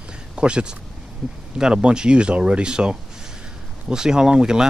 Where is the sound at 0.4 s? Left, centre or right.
Centre.